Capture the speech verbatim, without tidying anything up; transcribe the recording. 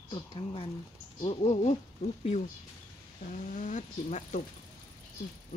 ตกทั้งวัน โอ้โอ้โอ้โอ้ปิว ปาดหิมะตก